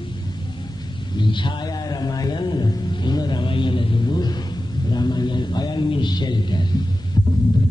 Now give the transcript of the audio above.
Chaya Ramayan, you know Ramayan is the book. Ramayan, Ayan means shelter.